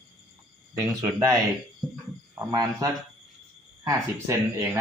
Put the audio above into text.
ดึงสุดได้ ประมาณสัก50 เซนเองนะ